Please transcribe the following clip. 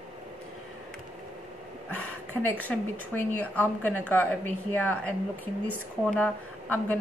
Connection between you. I'm going to go over here and look in this corner. I'm going